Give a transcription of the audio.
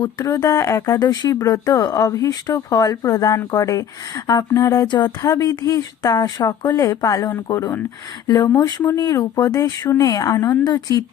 পুত্রদা একাদশী ব্রত অভীষ্ট ফল প্রদান করে। আপনারা যথাবিধি তা সকলে পালন করুন। লোমশ মুনির উপদেশ শুনে আনন্দ চিত্তে।